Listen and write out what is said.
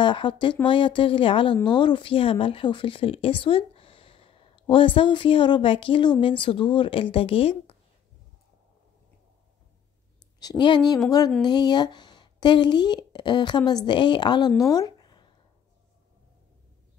حطيت مية تغلي على النار وفيها ملح وفلفل أسود، وهسوي فيها ربع كيلو من صدور الدجاج، يعني مجرد ان هي تغلي 5 دقايق على النار.